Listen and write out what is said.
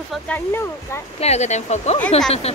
Enfocar nunca. Claro que te enfocó.